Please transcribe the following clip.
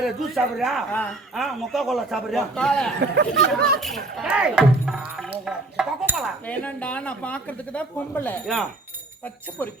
Juice சாப்பிடுறியா? மொக்கா Cola சாப்பிடுறியா? ஏய், கொக்கோ கோலா. வேணாண்டா, நான் பாக்குறதுக்கு தான் பொம்பளை. ஏன்? பச்சை பொறுக்கி.